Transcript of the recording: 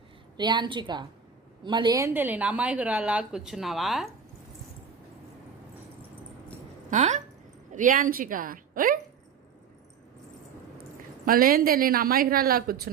రియాన్షిక, మళ్ళీ ఏం తెలియని అమాయకురాలా కూర్చున్నావా? రియాన్షిక, ఓయ్, మళ్ళీ ఏం తెలియని అమాయకురాలా కూర్చున్నావా?